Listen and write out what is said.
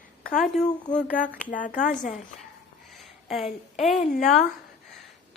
Kadou regarde la gazelle. Elle est là.